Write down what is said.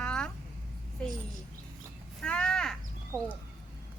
3 4 5 6